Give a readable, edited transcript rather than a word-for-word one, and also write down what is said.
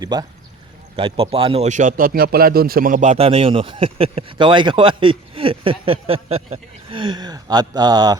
Di ba? Kahit papaano, oh, shoutout nga pala doon sa mga bata na yun. Oh. Kaway, kaway. At